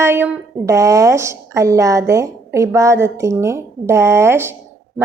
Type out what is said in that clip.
Dash അല്ലാതെ ഇബാദത്തിന് dash.